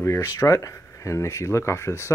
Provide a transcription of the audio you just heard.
Rear strut, and if you look off to the side,